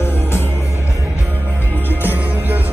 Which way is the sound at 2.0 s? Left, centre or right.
Right.